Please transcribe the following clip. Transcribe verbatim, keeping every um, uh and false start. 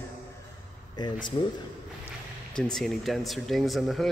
and smooth. Didn't see any dents or dings on the hood.